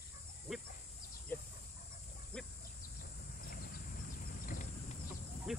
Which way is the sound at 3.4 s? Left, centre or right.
Left.